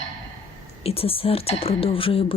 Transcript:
І це серце продовжує.